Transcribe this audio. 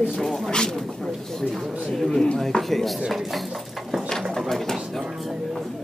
Let's see, what did I do with my case? There it is.